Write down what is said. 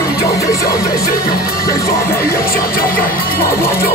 Don't deserve this before they accept a fate. I want to.